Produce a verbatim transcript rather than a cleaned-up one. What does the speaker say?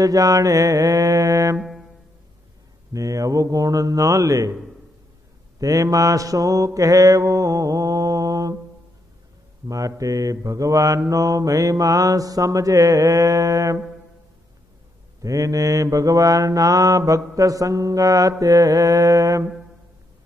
જાણે ને અવગુણ ન લે તેમાં શું કહેવું? માટે ભગવાનનો મહિમા સમજે તેને ભગવાનના ભક્ત સંગાતે.